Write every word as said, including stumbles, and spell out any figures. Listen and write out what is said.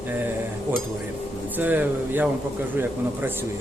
е, отвори. Це я вам покажу, як воно працює.